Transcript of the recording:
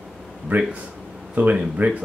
Breaks. So when it breaks,